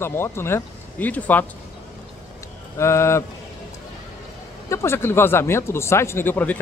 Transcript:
Da moto, né? E de fato, depois daquele vazamento do site, né, deu para ver que